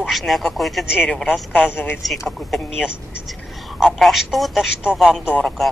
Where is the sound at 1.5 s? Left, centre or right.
Left.